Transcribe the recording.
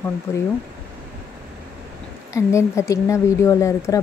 புரியும். And then பார்த்திங்கன்னா வீடியோவில் இருக்கிற.